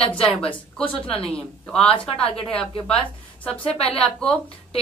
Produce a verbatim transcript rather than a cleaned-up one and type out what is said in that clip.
लग जाए, बस कुछ सोचना नहीं है। तो आज का टारगेट है आपके पास, सबसे पहले आपको।